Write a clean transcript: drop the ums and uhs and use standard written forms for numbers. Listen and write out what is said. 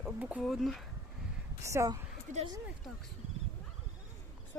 Букву одну. Все. Підеш за мною в таксу?